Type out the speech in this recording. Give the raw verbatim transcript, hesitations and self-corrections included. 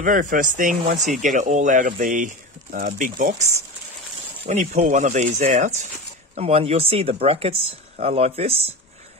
The very first thing, once you get it all out of the uh, big box, when you pull one of these out, number one, you'll see the brackets are like this.